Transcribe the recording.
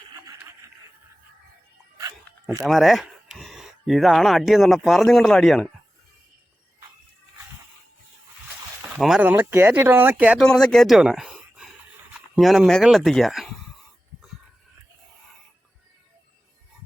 മച്ചാമാരെ, ഇതാണ് അടിയെന്ന് പറഞ്ഞാൽ പറഞ്ഞു കൊണ്ടുള്ള അടിയാണ്. അവന്മാരെ നമ്മൾ കയറ്റിയിട്ടാണ് കയറ്റമെന്ന് പറഞ്ഞാൽ കയറ്റുവനെ. ഞാൻ മുകളിലെത്തിക്കുക.